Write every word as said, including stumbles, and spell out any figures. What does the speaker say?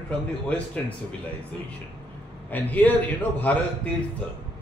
From the Western civilization. And here, you know, Bharat Tirtha.